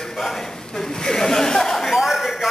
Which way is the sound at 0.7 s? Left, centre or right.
Left.